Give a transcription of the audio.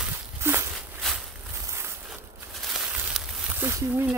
This is